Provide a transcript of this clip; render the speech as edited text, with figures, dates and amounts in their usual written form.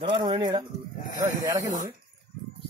Dara nuni ra. Dara kini ra.